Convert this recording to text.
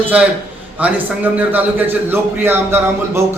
साहेब आणि संगमनेर तालुक्याचे लोकप्रिय आमदार अमोल भाऊ.